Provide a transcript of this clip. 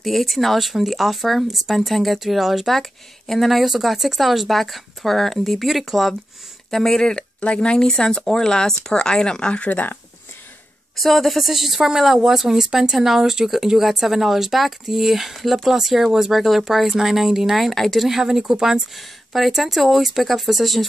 The $18 from the offer, spend 10, get $3 back. And then I also got $6 back for the beauty club that made it like 90 cents or less per item after that. So the Physicians Formula was when you spend $10, you got $7 back. The lip gloss here was regular price $9.99. I didn't have any coupons, but I tend to always pick up Physicians